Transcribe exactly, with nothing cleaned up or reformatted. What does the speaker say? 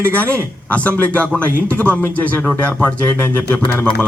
కానీ అసెంబ్లీకి కాకుండా ఇంటికి పంపించేసేటువంటి ఏర్పాటు చేయండి అని చెప్పి చెప్పి నేను మిమ్మల్ని.